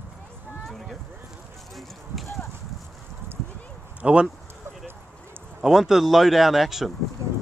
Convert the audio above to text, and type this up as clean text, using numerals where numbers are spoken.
Do you want to go? I want the low down action.